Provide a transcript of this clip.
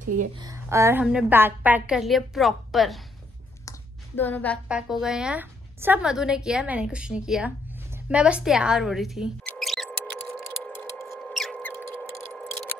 लिए। और हमने बैग पैक कर लिया प्रॉपर, दोनों बैग पैक हो गए हैं। सब मधु ने किया है, मैंने कुछ नहीं किया, मैं बस तैयार हो रही थी।